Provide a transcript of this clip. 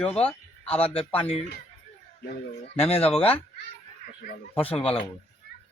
হবো, আবার পানি নেমে যাবো গা, ফসল ভালো হবে।